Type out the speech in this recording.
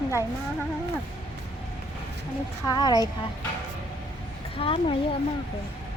ใหญ่มาก อันนี้ค้าอะไรคะ ค้ามาเยอะมากเลย